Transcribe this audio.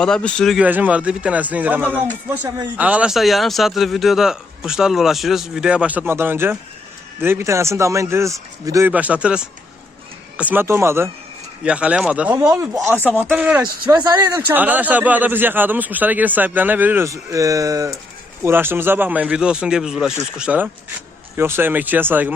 Havada bir sürü güvercin vardı, bir tanesini indiremedim. Ama ben mutfağı hemen iyi. Arkadaşlar, yarım saattir videoda kuşlarla uğraşıyoruz. Videoya başlatmadan önce. Dedik bir tanesini de ama indiririz. Videoyu başlatırız. Kısmet olmadı. Yakalayamadık. Ama abi bu sabahtan beri uğraş. Ben sana dedim. Arkadaşlar, bu arada biz yakaladığımız kuşları geri sahiplerine veriyoruz. Uğraştığımıza bakmayın. Video olsun diye biz uğraşıyoruz kuşlara. Yoksa emekçiye saygımız.